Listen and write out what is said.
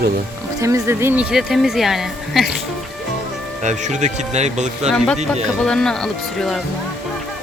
Temiz dediğin iyi ki de temiz yani. Yani şuradakiler balıklar gibi değil Ha, bak bak yani. Kafalarını alıp sürüyorlar bunları.